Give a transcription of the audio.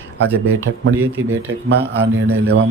આજે બેઠક મળી હતી. બેઠકમાં આ નિર્ણય લેવામાં.